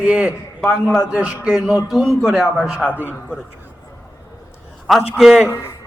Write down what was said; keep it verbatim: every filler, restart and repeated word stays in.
দিয়ে বাংলাদেশকে নতুন করে আবার স্বাধীন করেছে। আজকে।